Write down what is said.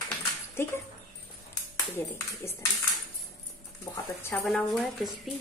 ठीक है। ये देखिए इस तरह से बहुत अच्छा बना हुआ है, क्रिस्पी।